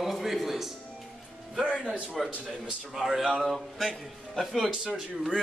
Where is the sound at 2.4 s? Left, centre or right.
Centre.